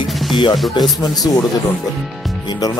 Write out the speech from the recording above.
ഈ അഡ്വർടൈസ്മെന്റ്സ് കൊടുത്തിട്ടുണ്ട്.